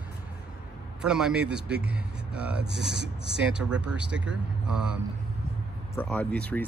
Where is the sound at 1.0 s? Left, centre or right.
Centre.